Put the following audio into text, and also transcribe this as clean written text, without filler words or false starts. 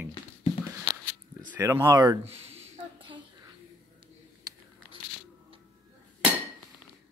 Just hit them hard. Okay.